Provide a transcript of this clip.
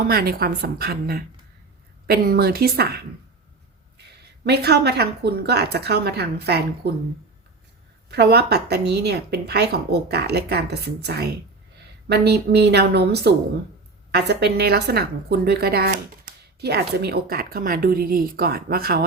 มาในความสัมพันธ์นะ เป็นมือที่สาม ไม่เข้ามาทางคุณก็อาจจะเข้ามาทางแฟนคุณ เพราะว่าปัตตานีเนี่ยเป็นไพ่ของโอกาสและการตัดสินใจ มันมีแนวโน้มสูง อาจจะเป็นในลักษณะของคุณด้วยก็ได้ ที่อาจจะมีโอกาสเข้ามาดูดีๆ ก่อนว่าเขา